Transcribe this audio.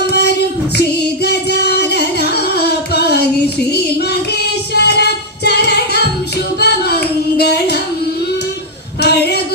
വരും ശ്രീ ഗജാനന പാഹി ശ്രീ മഹേശ്വര ചരണം ശുഭമംഗളം. അഴകു.